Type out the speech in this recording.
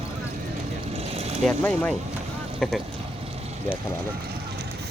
แดดไหม้ไหม้ แดดขนาดเลย